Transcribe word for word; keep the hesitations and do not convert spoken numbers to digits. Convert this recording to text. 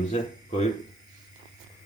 Koyup.